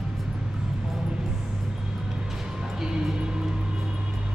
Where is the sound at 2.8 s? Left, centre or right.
Centre.